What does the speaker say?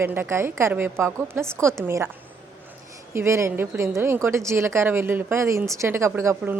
బెండకాయ, కరివేపాకు ప్లస్ కొత్తిమీర, ఇవేనండి. ఇప్పుడు ఇందులో ఇంకోటి జీలకర్ర వెల్లుల్లిపాయ, అది ఇన్స్టెంట్గా అప్పటికప్పుడు.